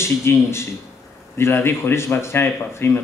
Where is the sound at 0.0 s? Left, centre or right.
Left.